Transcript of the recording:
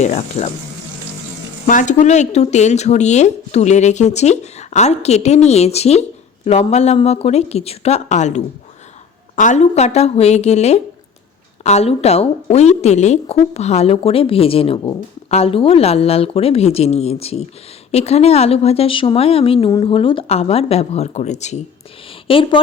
রাখলাম। মাছগুলো একটু তেল ঝরিয়ে তুলে রেখেছি আর কেটে নিয়েছি লম্বা লম্বা করে কিছুটা আলু। আলু কাটা হয়ে গেলে আলুটাও ওই তেলে খুব ভালো করে ভেজে নেব। আলুও লাল লাল করে ভেজে নিয়েছি। এখানে আলু ভাজার সময় আমি নুন হলুদ আবার ব্যবহার করেছি। এরপর।